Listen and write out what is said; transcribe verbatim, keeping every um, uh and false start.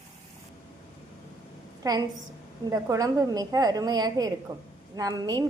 Friends, இந்த குழம்பு மிக அருமையாக இருக்கும். நாம் மீன்.